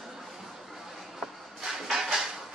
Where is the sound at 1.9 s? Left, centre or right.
Centre.